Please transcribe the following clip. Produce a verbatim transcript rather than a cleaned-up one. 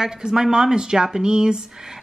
Because my mom is Japanese.